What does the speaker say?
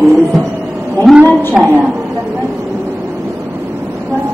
Is Hela Chaya.